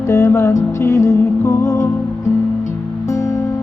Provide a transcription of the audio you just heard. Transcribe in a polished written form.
때만 피는 꽃.